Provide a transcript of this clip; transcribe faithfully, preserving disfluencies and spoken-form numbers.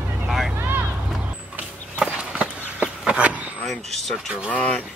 Alright. I'm just such a runt.